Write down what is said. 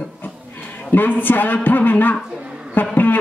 Lei chial thou in a, ka pi